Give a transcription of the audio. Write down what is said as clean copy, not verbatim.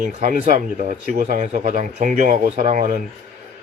감사합니다. 지구상에서 가장 존경하고 사랑하는.